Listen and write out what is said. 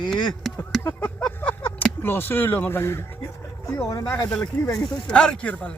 Loss হইলো আমার ভাঙি। কি ওখানে না খাইতে কি ভেঙে? আর কি আর পালে।